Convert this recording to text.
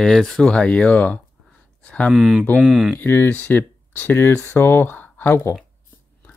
배수하여 삼붕 일십칠소하고.